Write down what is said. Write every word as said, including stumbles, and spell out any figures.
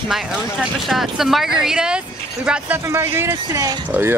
My own type of shot. Some margaritas. We brought stuff for margaritas today. Oh yeah.